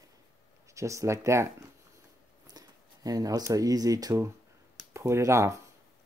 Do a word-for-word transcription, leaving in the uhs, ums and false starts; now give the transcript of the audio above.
Just like that. And also easy to pull it off.